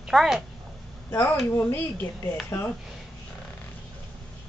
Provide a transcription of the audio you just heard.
Try it. Oh, you want me to get bit, huh?